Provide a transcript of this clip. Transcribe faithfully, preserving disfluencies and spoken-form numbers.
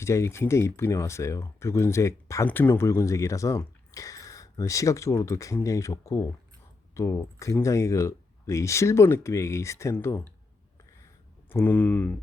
디자인이 굉장히 이쁘게 나왔어요. 붉은색, 반투명 붉은색이라서 어, 시각적으로도 굉장히 좋고 또 굉장히 그, 이 실버 느낌의 이 스텐도 보는.